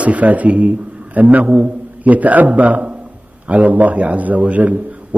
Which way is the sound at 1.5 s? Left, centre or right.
Right.